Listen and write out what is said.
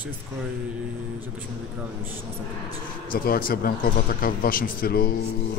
Wszystko i żebyśmy wygrali już następny mecz. Za to akcja bramkowa taka w waszym stylu.